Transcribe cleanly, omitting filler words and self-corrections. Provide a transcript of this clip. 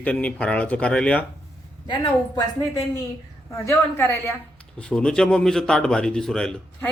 त्यांनी फराळाचं करायला या. ज्यांना उपवास नाही त्यांनी जेवण करायला या. सोनूच्या मम्मीचं ताट भारी दिसू राहिलं.